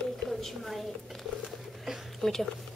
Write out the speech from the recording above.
Coach Mike. Me too.